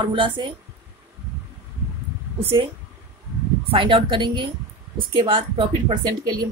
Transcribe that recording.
Formula से उसे find out करेंगे। उसके बाद प्रॉफिट परसेंट के लिए।